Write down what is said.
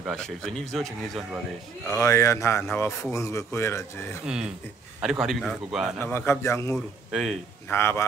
Gasho, ivyo nivyo canke ivyo abantu babesha? Oya, ntawafunzwe kubera jewe. Ariko hari ibigeze kurwana. N'amakabya nkuru. Nta.